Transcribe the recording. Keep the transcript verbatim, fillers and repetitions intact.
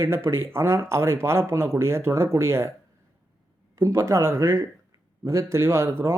எண்ணப்படி. ஆனால் அவரை ஃபாலோ பண்ணக்கூடிய, தொடரக்கூடிய பின்பற்றாளர்கள் மிக தெளிவாக இருக்கிறோம்.